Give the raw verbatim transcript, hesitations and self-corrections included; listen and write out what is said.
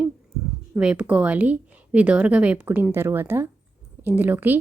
వేపుకోవాలి. ఇవి దోరగా వేపుకున్న తర్వాత ఇందులోకి.